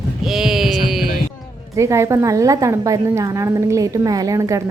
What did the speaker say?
രാത്രിയൊക്കെ ആയപ്പോൾ നല്ല തണുപ്പായിരുന്നു. ഞാനാണെന്നുണ്ടെങ്കിൽ ഏറ്റവും മേലെയാണ് കിടന്നത്.